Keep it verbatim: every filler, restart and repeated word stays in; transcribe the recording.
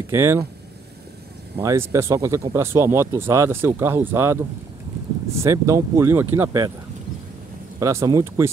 Pequeno. Mas pessoal, quando quer comprar sua moto usada, seu carro usado, sempre dá um pulinho aqui na Pedra. Praça muito conhecida.